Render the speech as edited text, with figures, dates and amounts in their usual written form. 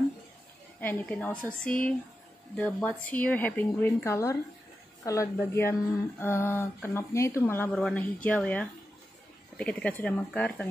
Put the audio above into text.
And you can also see the buds here having green color. Kalau bagian kenopnya itu malah berwarna hijau ya. Tapi ketika sudah mekar.